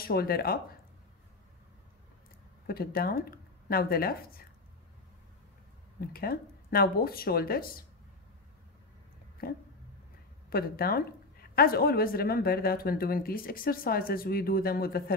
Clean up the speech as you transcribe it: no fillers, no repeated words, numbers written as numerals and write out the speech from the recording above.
Shoulder up, put it down. Now the left. Okay, now both shoulders. Okay, put it down. As always, remember that when doing these exercises, we do them with the